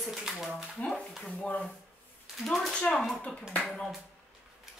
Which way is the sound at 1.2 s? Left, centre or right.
Left.